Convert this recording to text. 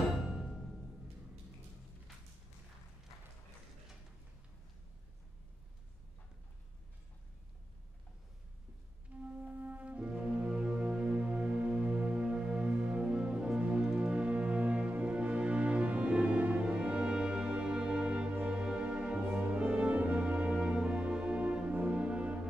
(no speech)